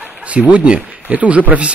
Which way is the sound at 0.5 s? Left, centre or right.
Right.